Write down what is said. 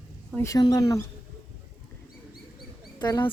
অনেক সুন্দর নাম। তাহলে।